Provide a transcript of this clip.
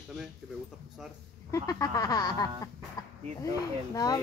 También, que me gusta posar. Tito, el No.